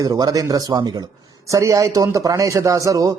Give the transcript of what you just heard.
ವರದೇಂದ್ರ ಸ್ವಾಮಿಗಳು. ಸರಿ ಆಯಿತು ಅಂತ ಪ್ರಾಣೇಶದಾಸರು.